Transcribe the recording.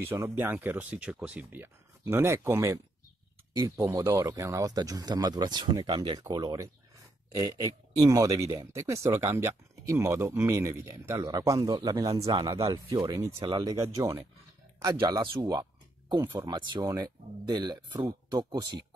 Sono bianche, rossicce e così via. Non è come il pomodoro che una volta giunta a maturazione cambia il colore in modo evidente, questo lo cambia in modo meno evidente. Allora, quando la melanzana dal fiore inizia l'allegagione, ha già la sua conformazione del frutto così.